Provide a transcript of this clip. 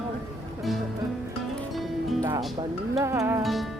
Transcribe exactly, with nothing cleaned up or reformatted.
Laban lang.